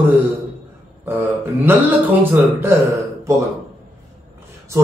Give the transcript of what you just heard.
ஒரு நல்ல கவுன்சிலர்கிட்ட போகலாம். ஸோ.